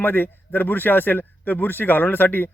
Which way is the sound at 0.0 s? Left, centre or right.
Left.